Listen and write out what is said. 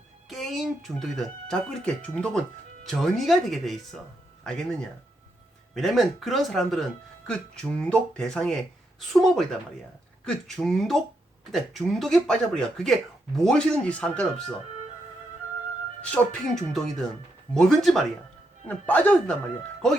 게임 중독이든 자꾸 이렇게 중독은 전이가 되게 돼 있어. 알겠느냐? 왜냐면 그런 사람들은 그 중독 대상에 숨어버리단 말이야. 그 중독, 그냥 중독에 빠져버려. 그게 무엇이든지 상관없어. 쇼핑 중독이든 뭐든지 말이야. 그냥 빠져든단 말이야. 거기.